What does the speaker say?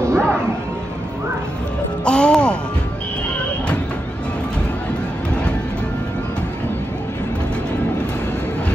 Oh.